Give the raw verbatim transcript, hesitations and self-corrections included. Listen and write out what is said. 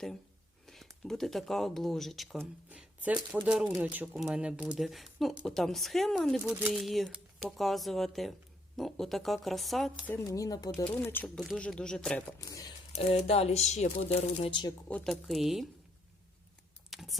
Буде така обложечка. Це подаруночок у мене буде. Ну, отам схема, не буду її показувати. Ну, отака краса, це мені на подаруночок, бо дуже-дуже треба. Далі ще подаруночок отакий.